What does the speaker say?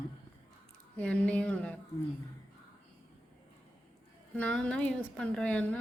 எண்ணெயும் இல்லை. நான் தான் யூஸ் பண்ணுற எண்ணெய்.